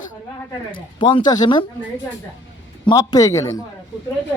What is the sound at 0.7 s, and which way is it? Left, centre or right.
Speech, centre.